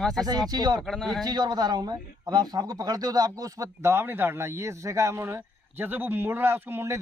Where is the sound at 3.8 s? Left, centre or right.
Right.